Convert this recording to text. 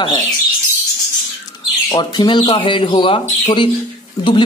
है और फीमेल का हेड होगा थोड़ी दुबली।